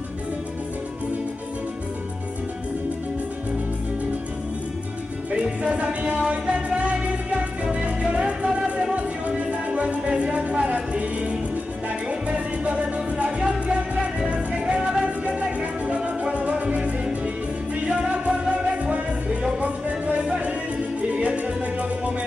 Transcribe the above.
Princesa mía, hoy te traigo mis canciones, llorando las emociones, algo especial para ti. Dame un besito de tus labios que anhelas, que cada vez que te canto no puedo dormir sin ti. Si lloras por los recuerdos y yo contento y feliz, viviéndote en los momentos.